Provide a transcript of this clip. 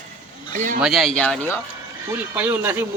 મજા આવી જવાની હો. ફૂલ પયું નથી.